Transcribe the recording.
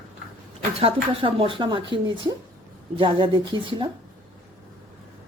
এই ছাতুটা সব মশলা মাখিয়ে নিয়েছি, যা যা দেখিয়েছিলাম।